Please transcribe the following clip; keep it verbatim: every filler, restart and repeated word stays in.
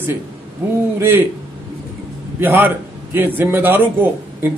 से पूरे बिहार के जिम्मेदारों को।